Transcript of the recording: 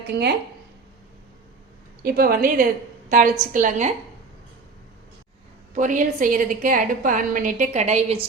இருக்குங்க. இப்போ வந்து இதை தாளிச்சுக்கலாங்க. பொரியல் செய்கிறதுக்கு அடுப்பை ஆன் பண்ணிவிட்டு கடாய்.